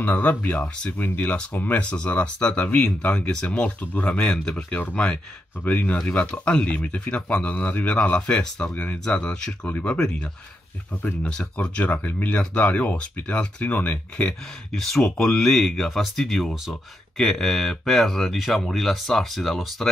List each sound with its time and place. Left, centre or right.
0.0 s speech: left
14.7 s speech: centre